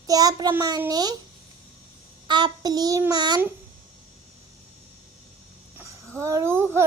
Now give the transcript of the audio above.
त्याप्रमाणे आपली मान हळूहळू.